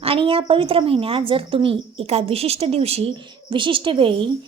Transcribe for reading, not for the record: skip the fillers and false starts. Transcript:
आणि या पवित्र महिन्यात जर तुम्ही एका विशिष्ट दिवशी विशिष्ट वेळी.